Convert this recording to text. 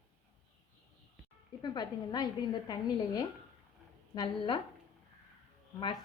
இப்போ பார்த்திங்கன்னா இது இந்த தண்ணியிலையே நல்லா.